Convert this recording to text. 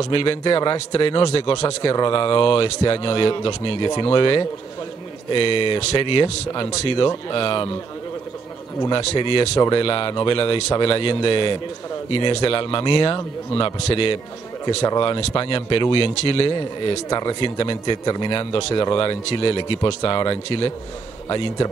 2020 habrá estrenos de cosas que he rodado este año 2019. Series han sido una serie sobre la novela de Isabel Allende, Inés del Alma Mía, una serie que se ha rodado en España, en Perú y en Chile. Está recientemente terminándose de rodar en Chile, el equipo está ahora en Chile. Allí.